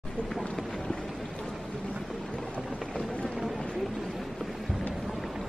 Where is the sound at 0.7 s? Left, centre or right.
Centre.